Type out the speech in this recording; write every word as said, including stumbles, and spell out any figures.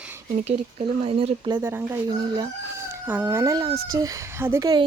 എനിക്കൊരിക്കലും അതിന് റിപ്ലൈ തരാൻ കഴിയണില്ല. അങ്ങനെ ലാസ്റ്റ് അത് കഴിഞ്ഞ്.